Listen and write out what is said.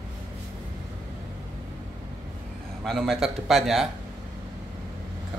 Nah, manometer depan ya.